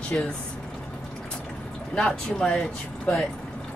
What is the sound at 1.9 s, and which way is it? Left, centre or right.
Speech, centre.